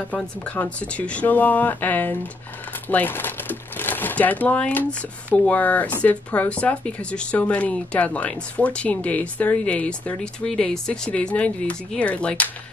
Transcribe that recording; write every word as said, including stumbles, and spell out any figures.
Up on some constitutional law and like deadlines for Civ Pro stuff, because there's so many deadlines: fourteen days, thirty days, thirty-three days, sixty days, ninety days, a year. Like,